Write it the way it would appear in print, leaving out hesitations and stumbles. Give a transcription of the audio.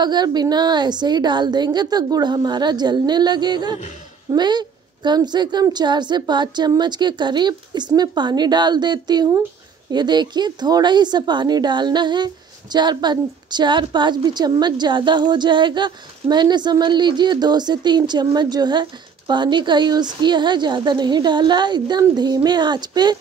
अगर बिना ऐसे ही डाल देंगे तो गुड़ हमारा जलने लगेगा। मैं कम से कम 4 से 5 चम्मच के करीब इसमें पानी डाल देती हूँ। ये देखिए, थोड़ा ही सा पानी डालना है, 4-5 भी चम्मच ज़्यादा हो जाएगा। मैंने समझ लीजिए 2 से 3 चम्मच जो है पानी का यूज़ किया है, ज़्यादा नहीं डाला। एकदम धीमे आंच पे।